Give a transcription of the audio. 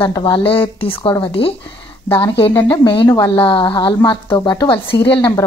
వాళ్ళే తీసుకోవడం అది. దానికి ఏంటంటే మెయిన్ వాళ్ళ హాల్ మార్క్తో పాటు వాళ్ళ సీరియల్ నెంబర్.